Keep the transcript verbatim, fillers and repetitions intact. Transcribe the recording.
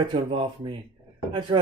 Too involved for me. I try.